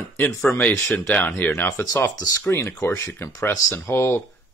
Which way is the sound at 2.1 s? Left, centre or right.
Left.